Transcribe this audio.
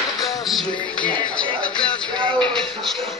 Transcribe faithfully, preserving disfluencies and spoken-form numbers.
Bells ring, yeah, jingle bells ring.